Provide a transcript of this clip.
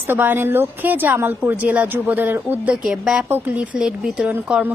বাস্তবায়নের লক্ষ্যে জামালপুর জেলা যুবদলের উদ্যোগে ব্যাপক লিফলেট বিতরণ।